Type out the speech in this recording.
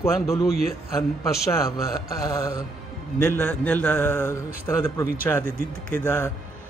Quando lui passava nella strada provinciale che da